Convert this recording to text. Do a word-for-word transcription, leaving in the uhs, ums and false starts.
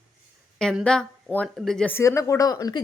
എന്താ ഓൻ ജസീറിന്റെ കൂടെ എനിക്ക്.